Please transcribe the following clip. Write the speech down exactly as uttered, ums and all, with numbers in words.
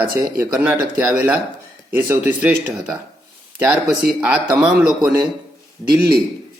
છે એ કર્ણાટકથી આવેલા, એ સૌથી શ્રેષ્ઠ હતા. ત્યાર પછી આ તમામ લોકોને દિલ્હી.